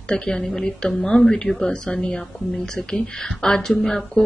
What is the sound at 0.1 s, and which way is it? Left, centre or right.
A woman's voice, centre.